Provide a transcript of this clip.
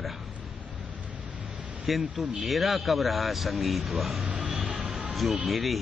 रहा, किंतु मेरा कब रहा संगीत वह जो मेरे।